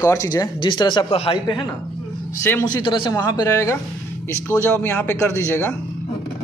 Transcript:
और चीज़ है, जिस तरह से आपका हाई पे है ना, सेम उसी तरह से वहाँ पे रहेगा। इसको जब आप यहाँ पे कर दीजिएगा।